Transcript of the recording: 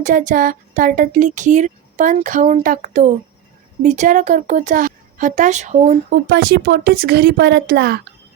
च्या ताटातली खीर पण खाऊन टाकतो. बिचारा करकोचा हताश होऊन उपाशीपोटीच घरी परतला.